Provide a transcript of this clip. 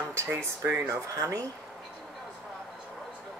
1 teaspoon of honey.